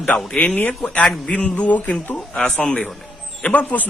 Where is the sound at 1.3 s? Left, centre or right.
Left.